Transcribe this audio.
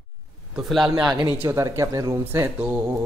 तो फिलहाल मैं आगे नीचे उतर के अपने रूम से, तो।